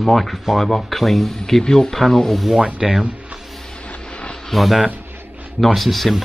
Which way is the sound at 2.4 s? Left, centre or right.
Centre.